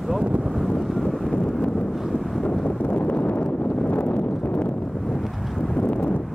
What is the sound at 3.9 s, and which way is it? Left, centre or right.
Wind noise, left.